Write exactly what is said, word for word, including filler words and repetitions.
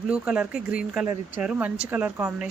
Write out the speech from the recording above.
Blue కలర్కి green colour ఇచ్చారు. మంచి కలర్ కాంబినేషన్.